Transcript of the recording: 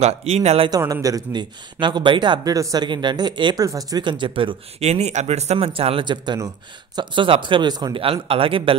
ఈ నెల అయితే ఉండడం జరుగుతుంది. నాకు బయట అప్డేట్ వచ్చేసరికి ఏంటంటే April first week అని చెప్పారు. ఎనీ అప్డేట్స్ మన ఛానల్లో చెప్తాను. సో సబ్స్క్రైబ్ చేసుకోండి, అలాగే బెల్.